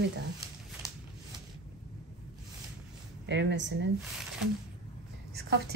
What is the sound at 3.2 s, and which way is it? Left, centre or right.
Speech, right.